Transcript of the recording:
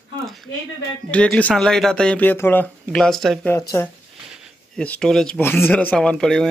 हाँ, यहीं पे बैठते हैं। डायरेक्टली सनलाइट आता है यहीं पे, थोड़ा ग्लास टाइप का अच्छा है। ये स्टोरेज बहुत ज़्यादा सामान पड़े हुए हैं।